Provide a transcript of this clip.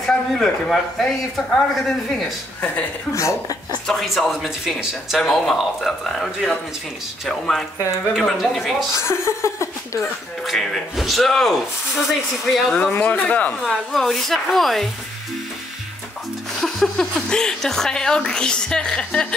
Het gaat niet lukken, maar hij heeft toch aardig het in de vingers. Goed man. Het is toch iets altijd met die vingers, hè? Dat zei mijn oma altijd. Wat doe je altijd met je vingers? Ik zei, oma, ik heb het in die vingers. Doe. Ik heb geen idee. Zo! Dat heeft hij voor jou Dat is mooi gedaan. Gemaakt. Wow, die is echt mooi. Dat ga je elke keer zeggen.